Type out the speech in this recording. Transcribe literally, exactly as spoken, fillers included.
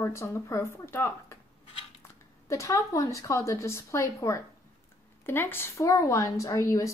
Ports on the Pro four dock. The top one is called the DisplayPort. The next four ones are U S